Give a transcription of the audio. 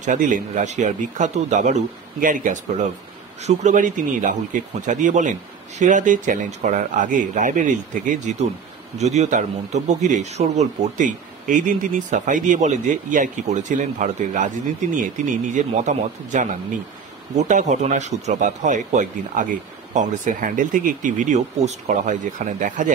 দিলেন রাশিয়ার বিখ্যাত দাবাড়ু গ্যারি ক্যাসপারভ। শুক্রবারই তিনি রাহুলকে খোঁচা দিয়ে বলেন, সেরাদের চ্যালেঞ্জ করার আগে রায়বেরেলি থেকে জিতুন। যদিও তার মন্তব্য ঘিরে শোরগোল পড়তেই এই দিন তিনি সাফাই দিয়ে বলেন যে ইয়ার্কি করেছিলেন, ভারতের রাজনীতি নিয়ে তিনি নিজের মতামত জানাননি। গোটা ঘটনার সূত্রপাত হয় কয়েকদিন আগে। কংগ্রেসের হ্যান্ডেল থেকে একটি ভিডিও পোস্ট করা হয়, যেখানে দেখা যায়।